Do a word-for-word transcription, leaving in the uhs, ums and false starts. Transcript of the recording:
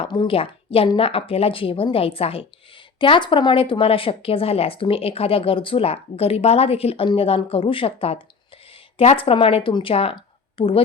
मुंग्या यांना आपल्याला जेवण द्यायचं आहे. त्याचप्रमाणे तुम्हाला शक्य झाल्यास तुम्ही एखाद्या गरजूला, गरिबाला देखील अन्नदान करू शकतात. त्याचप्रमाणे तुमच्या पूर्वज.